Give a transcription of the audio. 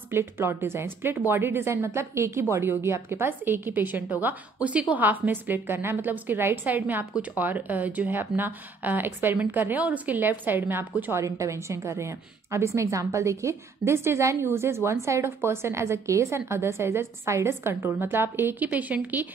Split plot design. Split body design मतलब एक ही body होगी आपके पास, एक ही पेशेंट होगा, उसी को हाफ में स्प्लिट करना है, मतलब उसकी राइट साइड में आप कुछ और जो है अपना एक्सपेरिमेंट कर रहे हैं और उसके लेफ्ट साइड में आप कुछ और इंटरवेंशन कर रहे हैं। अब इसमें एग्जाम्पल देखिए, this design uses one side of person as a case and other side as control. मतलब आप एक ही पेशेंट की